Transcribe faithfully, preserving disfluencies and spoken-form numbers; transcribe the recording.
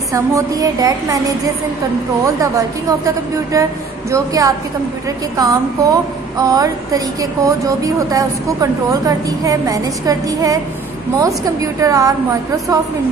सम होती है that manages and control the working of the computer, जो कि आपके कंप्यूटर के काम को और तरीके को जो भी होता है उसको कंट्रोल करती है, मैनेज करती है। Most computer are Microsoft.